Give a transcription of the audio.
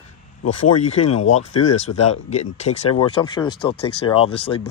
Before, you couldn't even walk through this without getting ticks everywhere. So I'm sure there's still ticks here, obviously.